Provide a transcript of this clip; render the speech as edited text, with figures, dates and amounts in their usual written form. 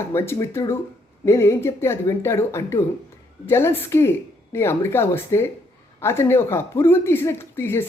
మంచి మిత్రుడు, నేను ఏం చెప్తే అది వింటాడు అంటూ జెలెన్స్కీ నీ అమెరికా వస్తే అతన్ని ఒక పురుగు తీసినట్టు తీసేసి.